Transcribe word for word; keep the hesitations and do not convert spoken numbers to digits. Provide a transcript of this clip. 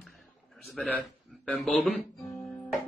There's a bit of Benbulben.